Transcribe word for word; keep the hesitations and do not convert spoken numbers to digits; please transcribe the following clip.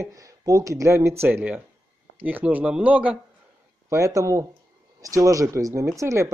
полки для мицелия. Их нужно много, поэтому стеллажи, то есть для мицелия.